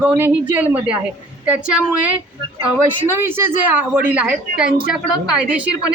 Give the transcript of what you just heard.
ही जेलमध्ये आहे. त्याच्यामुळे वैष्णवीचे जे वडील आहेत त्यांच्याकडं कायदेशीरपणे.